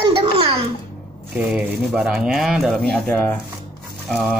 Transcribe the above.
Demam. Oke, ini barangnya, dalamnya ada.